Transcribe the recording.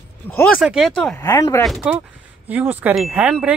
हो सके तो हैंड ब्रेक को यूज़ करें। Hand brake.